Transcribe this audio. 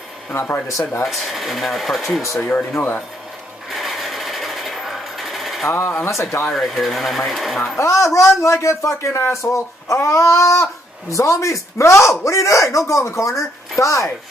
And I probably just said that in part 2, so you already know that. Unless I die right here, then I might not. Ah, run like a fucking asshole! Ah! Zombies! No! What are you doing? Don't go in the corner! Die!